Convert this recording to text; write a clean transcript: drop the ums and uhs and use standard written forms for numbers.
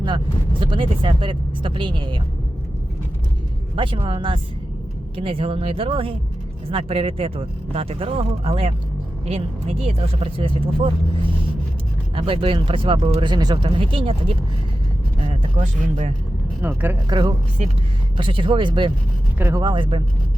Зупинитися перед стоп-лінією. Бачимо, у нас кінець головної дороги, знак пріоритету дати дорогу, але він не діє, тому що працює світлофор. Або якби він працював би у режимі жовтого миготіння, тоді б також він би, ну, всі б першочерговість би коригувалась би.